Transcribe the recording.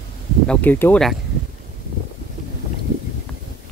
Đâu kêu chú Đạt.